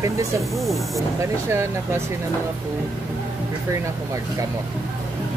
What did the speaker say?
Depende sa food. Kung kani siya na klase ng mga food, prefer na ako magkamot.